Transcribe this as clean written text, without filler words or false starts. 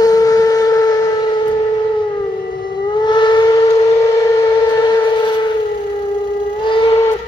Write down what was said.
(no speech)